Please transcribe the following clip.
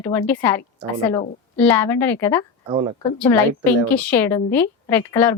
అటువంటి శారీ. అసలు లావెండర్ కదా? అవునక్క. కొంచెం light pinkish shade ఉంది, రెడ్ కలర్.